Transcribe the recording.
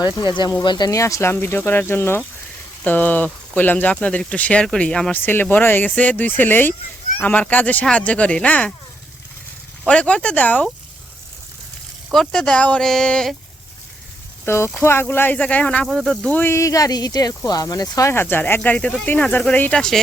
ঘরে থেকে যে মোবাইলটা নিয়ে আসলাম ভিডিও করার জন্য, তো কইলাম যে আপনাদের একটু শেয়ার করি। আমার ছেলে বড় হয়ে গেছে, দুই ছেলেই আমার কাজে সাহায্য করে না। ওরে করতে দাও, করতে দাও ওরে। তো খোয়াগুলা এই জায়গায় এখন আপাতত দুই গাড়ি ইটের খোয়া, মানে 6000, এক গাড়িতে তো 3000 করে ইট আসে।